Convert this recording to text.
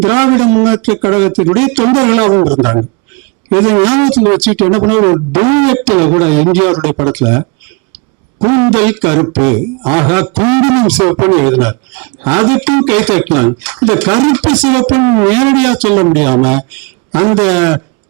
திராவிட முன்னேற்ற கழகத்தினுடைய தொண்டர்களாகவும் இருந்தாங்க. இதை ஞாபகத்தில் வச்சுட்டு என்ன பண்ண, ஒரு டூயட்டில் கூட எம்ஜிஆருடைய படத்துல கூந்தல் கருப்பு, ஆகா குங்குமம் சிவப்புன்னு எழுதினார். அதுக்கும் கை தட்டினாங்க. இந்த கருப்பு சிவப்புன்னு நேரடியா சொல்ல முடியாம அந்த